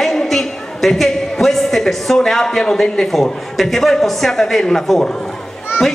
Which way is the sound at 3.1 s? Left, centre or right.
Centre.